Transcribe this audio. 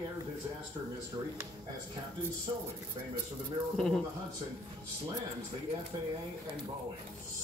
Air disaster mystery as Captain Sully, famous for the miracle on the Hudson, slams the FAA and Boeing.